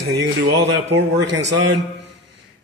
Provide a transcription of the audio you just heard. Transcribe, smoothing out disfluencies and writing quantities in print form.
And you can do all that port work inside.